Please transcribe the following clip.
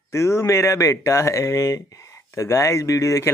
तू मेरा बेटा है। तो गाइस, वीडियो देखे।